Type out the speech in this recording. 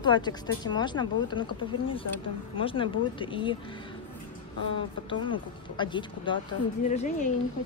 Платье, кстати, можно будет, а ну-ка поверни задом. Можно будет и потом, ну, одеть куда-то. На день рождения я не хочу.